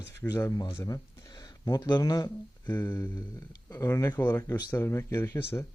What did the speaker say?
Güzel bir malzeme. Modlarını örnek olarak göstermek gerekirse.